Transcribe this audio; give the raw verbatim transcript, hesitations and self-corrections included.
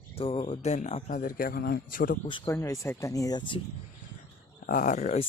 তো দেন আপনাদেরকে এখন আমি ছোটো পুষ্করিণীর ওই সাইডটা নিয়ে যাচ্ছি। আর ওই।